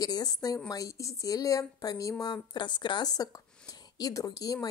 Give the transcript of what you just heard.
Интересны мои изделия, помимо раскрасок и другие мои.